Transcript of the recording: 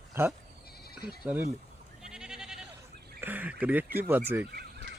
হ্যাঁ, জানিলি? গতিকে কি পাচ্ছে?